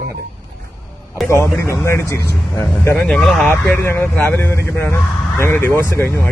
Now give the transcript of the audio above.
അപ്പൊ കോമഡി നന്നായിട്ട് ചിരിച്ചു. കാരണം ഞങ്ങൾ ഹാപ്പിയായിട്ട് ഞങ്ങൾ ട്രാവൽ ചെയ്തിരിക്കുമ്പോഴാണ് ഞങ്ങൾ ഡിവോഴ്സ് കഴിഞ്ഞു.